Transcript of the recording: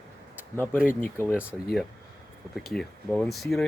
На передні колеса є отакі балансіри.